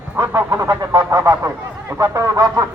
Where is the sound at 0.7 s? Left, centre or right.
Right.